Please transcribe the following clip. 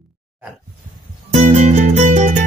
(no speech)